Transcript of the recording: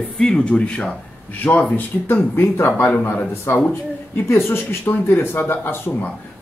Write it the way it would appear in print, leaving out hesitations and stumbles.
Filho de orixá, jovens que também trabalham na área de saúde e pessoas que estão interessadas a somar.